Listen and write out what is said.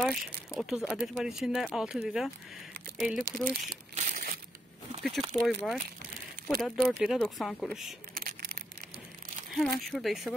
Var. 30 adet var içinde, 6 lira 50 kuruş. Küçük boy var. Bu da 4 lira 90 kuruş. Hemen şurada ise.